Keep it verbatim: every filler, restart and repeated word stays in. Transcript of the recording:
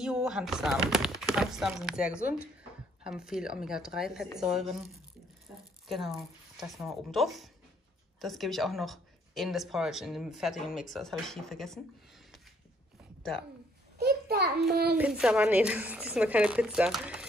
Bio-Hanfsamen. Hanfsamen sind sehr gesund, haben viel Omega drei Fettsäuren. Genau, das nochmal oben drauf. Das gebe ich auch noch in das Porridge, in dem fertigen Mixer. Das habe ich hier vergessen. Da. Pizza, Mann. Pizza war, nee, das ist diesmal keine Pizza.